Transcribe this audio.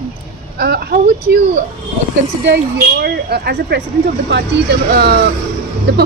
How would you consider your, as a president of the party, the